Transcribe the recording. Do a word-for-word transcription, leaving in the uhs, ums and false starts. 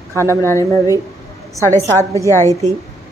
खाना बनाने में अभी साढ़े सात बजे आई थी।